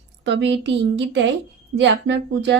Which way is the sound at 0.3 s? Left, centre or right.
Right.